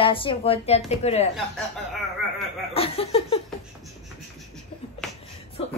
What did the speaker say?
足をこうやってやってくる。